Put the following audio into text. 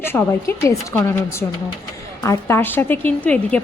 সবাইকে টেস্ট করানোর জন্য। আর তার সাথে কিন্তু এদিকে।